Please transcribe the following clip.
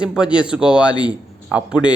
నశింపజేసుకోవాలి. అప్పుడే.